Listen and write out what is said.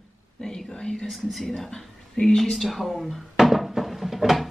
There you go, you guys can see that. These used to hum.